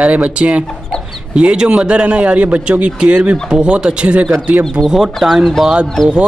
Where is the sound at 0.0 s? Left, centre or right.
Right.